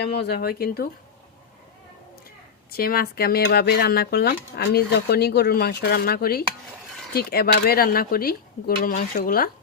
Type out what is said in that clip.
মজা হয় কিন্তু। সেম আজকে আমি এভাবে রান্না করলাম। আমি যখনই গরুর মাংস রান্না করি ঠিক এভাবে রান্না করি গরুর মাংসগুলা।